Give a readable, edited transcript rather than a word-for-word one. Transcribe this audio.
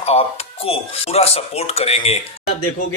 आपको पूरा सपोर्ट करेंगे। आप देखोगे।